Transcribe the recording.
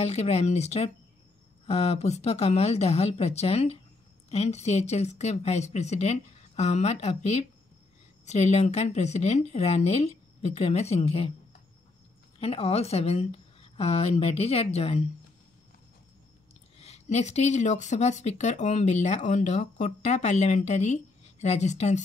के Prime Minister Pushpa Kamal Dahal Prachanda and Seychelles के Vice President Ahmed Afif, Sri Lankan President Ranil Wickremesinghe, and all seven invitees are joined. Next is Lok Sabha Speaker Om Birla on the Kota Parliamentary Rajasthan.